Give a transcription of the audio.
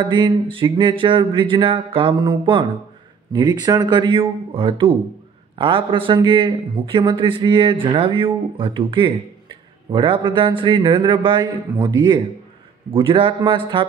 નિર્માણાધીન signature બ્રિજના કામનું પણ નિરીક્ષણ કર્યું હતું. આ પ્રસંગે મુખ્યમંત્રીશ્રીએ જણાવ્યું હતું કે, વડાપ્રધાન શ્રી નરેન્દ્રભાઈ મોદીએ ગુજરાતમાં સ્થાપિત.